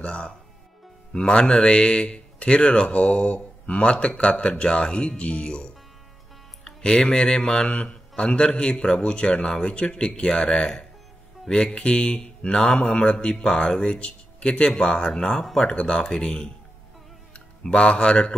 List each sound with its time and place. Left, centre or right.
0.0 s a man's voice: left